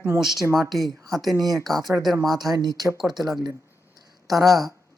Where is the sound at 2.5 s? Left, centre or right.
Right.